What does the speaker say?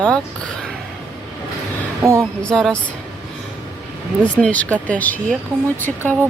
Так. О, зараз знижка теж є, кому цікаво.